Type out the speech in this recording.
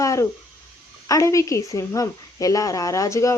అడవికి సింహం ఎలా రారాజుగా.